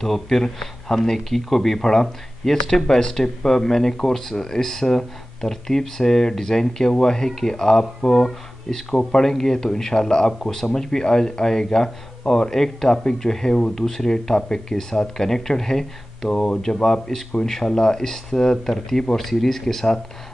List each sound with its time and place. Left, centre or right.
0.0 s speech: centre